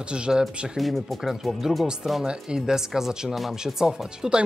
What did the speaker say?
Że przechylimy pokrętło w drugą stronę i deska zaczyna nam się cofać. Tutaj